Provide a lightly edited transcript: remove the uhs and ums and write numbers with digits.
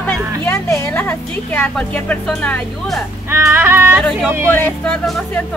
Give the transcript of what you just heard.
Me entiende, él es así, que a cualquier persona ayuda. pero Ah, sí. Yo por Estuardo no siento.